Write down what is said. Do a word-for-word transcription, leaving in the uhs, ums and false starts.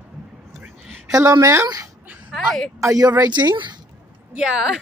Hello, ma'am. Hi. Are, are you over eighteen? Yeah.